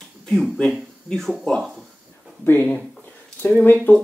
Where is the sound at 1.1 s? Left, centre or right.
Centre.